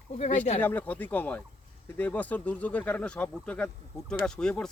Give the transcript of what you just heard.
বৃষ্টি নামলে ক্ষতি কম হয়। কিন্তু এবছর দুর্যোগের কারণে সব ভুট্টা গাছ হয়ে পড়ছে।